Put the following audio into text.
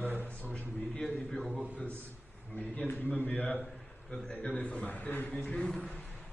Social Media. Ich beobachte, dass Medien immer mehr dort eigene Formate entwickeln.